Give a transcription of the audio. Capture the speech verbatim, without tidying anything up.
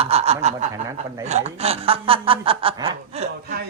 มันมันขนาดปานไหนไหน ฮะ ไทย.